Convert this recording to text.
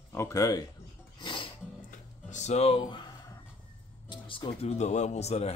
Okay, so let's go through the levels that I